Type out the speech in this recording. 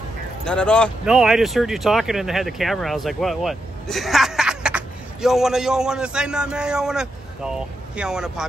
Not at all? No, I just heard you talking and they had the camera. I was like, what? You don't wanna say nothing, man? You don't wanna? No. He don't wanna pop.